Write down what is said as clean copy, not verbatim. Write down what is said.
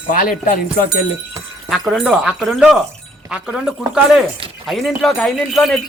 కాలు ఎట్టాలి ఇంట్లోకి వెళ్ళి. అక్కడుండు అక్కడుండు అక్కడుండు కుడుకాలి. అయినింట్లోకి.